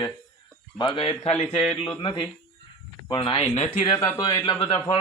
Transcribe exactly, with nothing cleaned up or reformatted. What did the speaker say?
બાગાયત ખાલી છે એટલું જ નથી, પણ અહીં નથી રહેતા તો એટલા બધા ફળ.